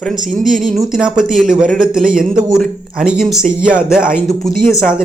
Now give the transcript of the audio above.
Friends, இந்திய அணி 147 வருடத்தில் எந்த ஒரு அணியும் செய்யாத 5 புதிய சாதனை.